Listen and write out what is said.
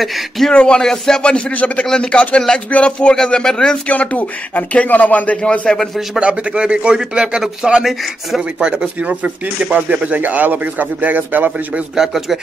Team 1 7 finish अभी तक निकाल चुके हैं, लेक्स भी ऑन 4 का, रिंस के on 2 and king on 1 देखने वाले 7 फिनिश, बट अभी तक कोई भी प्लेयर का नुकसान नहीं। एक फाइट टीम 15 के पास भी जाएंगे। आल काफी प्लेयर पहला फिनिश ग्रैब कर चुके हैं।